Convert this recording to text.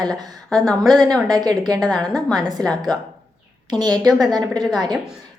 അത് നമ്മൾ തന്നെ ഉണ്ടാക്കിയെടുക്കേണ്ടതാണെന്ന് മനസ്സിലാക്കുക. ഇനി ഏറ്റവും പ്രധാനപ്പെട്ട ഒരു കാര്യം,